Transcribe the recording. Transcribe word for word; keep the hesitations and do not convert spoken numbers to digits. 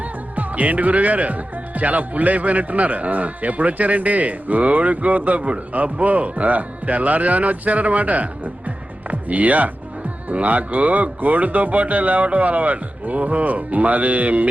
ఏంటి గురుగారు, చాలా ఫుల్ అయిపోయినట్టున్నారు. ఆ. ఎప్పుడు వచ్చారండి? కోడి కోతప్పుడు. అబ్బో, ఆ, తెల్లారుజామునే వచ్చారనమాట. యా, నాకు కోడితో పాటే లేవడం అలవాటు. ఓహో. మరి.